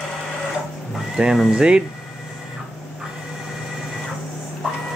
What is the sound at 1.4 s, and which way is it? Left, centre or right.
Speech, centre.